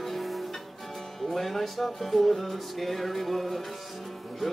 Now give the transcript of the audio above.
When I stopped before the scary woods.